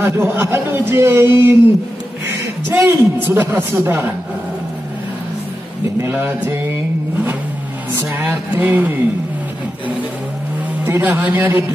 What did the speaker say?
Aduh, aduh, Jane. Jane, saudara-saudara. Inilah Jane CRT. Tidak hanya di